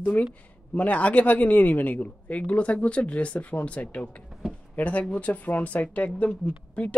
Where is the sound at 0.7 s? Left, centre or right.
Left.